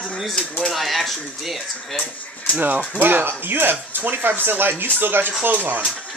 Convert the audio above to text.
The music when I actually dance, okay? No. Wow, you have 25% light and you still got your clothes on.